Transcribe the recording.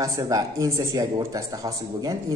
Va ensa suyagi o'rtasida hosil bo'lgan.